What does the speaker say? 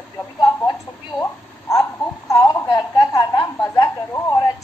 सकते हो। अभी तो आप बहुत छोटी हो, आप खूब खाओ घर का खाना, मजा करो और।